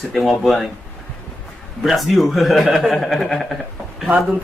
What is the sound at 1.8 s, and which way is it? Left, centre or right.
Speech, centre.